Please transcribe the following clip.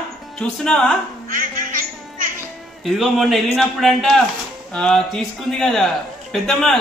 చూస్తున్నావా? ఇదిగో మొన్న వెళ్ళినప్పుడంట తీసుకుంది కదా పెద్దమ్మ.